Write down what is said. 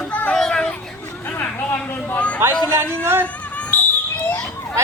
ไปกินแรงยิงเลย